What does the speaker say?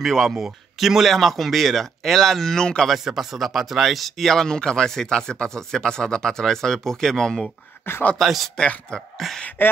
Meu amor, que mulher macumbeira, ela nunca vai ser passada pra trás e ela nunca vai aceitar ser passada pra trás. Sabe por quê, meu amor? Ela tá esperta.